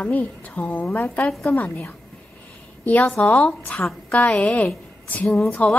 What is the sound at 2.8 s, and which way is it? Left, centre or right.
A woman's voice, left.